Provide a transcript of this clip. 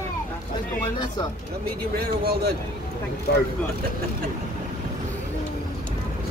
Where's my letter? Medium rare or well done? Both.